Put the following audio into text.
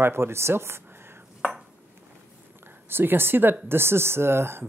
Tripod itself. So you can see that this is